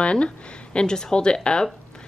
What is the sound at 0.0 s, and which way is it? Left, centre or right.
A woman's voice, left.